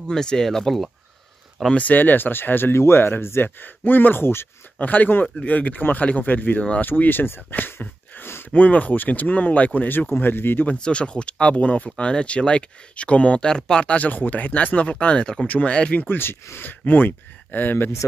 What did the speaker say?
ما ساهله بالله، راه ما ساهلاش، راه شي حاجة اللي واعرة بزاف. المهم الخوت نخليكم، قلت لكم نخليكم في هذا الفيديو، راه شوية ننسى. المهم الخوت كنتمنى من الله يكون عجبكم هذا الفيديو، ما تنساوش الخوت abonnez في القناة، شي like، شي commentaire، partage الخوت، حيت نعسنا في القناة راكم نتوما عارفين كلشي. المهم ما تنساوش.